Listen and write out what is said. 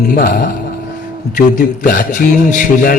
কিংবা যদি প্রাচীন শিলা।